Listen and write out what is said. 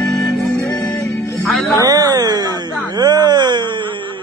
I love that. Hey!